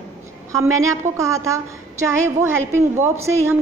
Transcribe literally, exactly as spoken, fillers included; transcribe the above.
हम मैंने आपको कहा था चाहे वो हेल्पिंग वर्ब से ही हम।